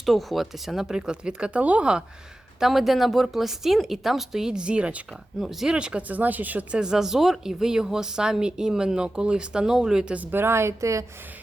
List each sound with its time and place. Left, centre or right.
0.0 s speech: centre
5.4 s speech: centre
10.3 s speech: right